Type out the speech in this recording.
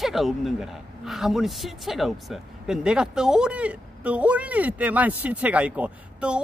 없는 거라. 아무런 실체가 없어요. 내가 떠올릴 때만 실체가 있고.